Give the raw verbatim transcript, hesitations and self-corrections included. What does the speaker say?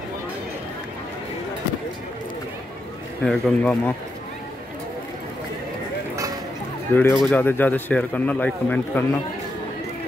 है गंगा माँ। वीडियो को ज़्यादा से ज़्यादा शेयर करना, लाइक कमेंट करना।